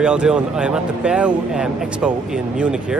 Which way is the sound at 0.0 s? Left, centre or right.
Centre.